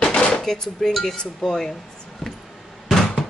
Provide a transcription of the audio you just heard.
Okay, to bring it to boil.